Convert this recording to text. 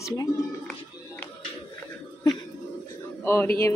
इसमें। और ये।